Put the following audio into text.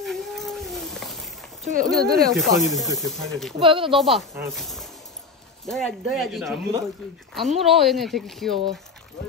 저기 여기다 넣으래, 오빠. 개판이네, 진짜 개판이야. 오빠 여기다 넣어봐. 알았어. 넣어야지. 얘는 안 무나? 안 물어, 얘네 되게 귀여워.